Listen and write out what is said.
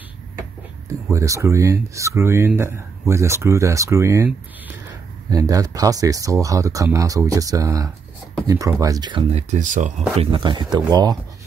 With the screw in, where the screw that screw in, and that plastic is so hard to come out, so we just improvise, become like this. So hopefully it's not gonna hit the wall.